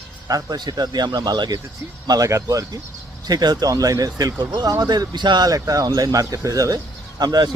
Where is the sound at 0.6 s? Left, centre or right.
Right.